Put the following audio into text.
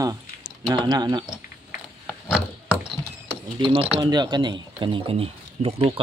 Na na na. Hindi makuan dia kani, kani kani. Dukduka.